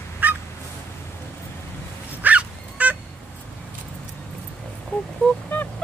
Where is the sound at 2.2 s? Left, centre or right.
Right.